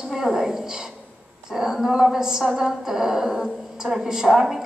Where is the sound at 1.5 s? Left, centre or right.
Centre.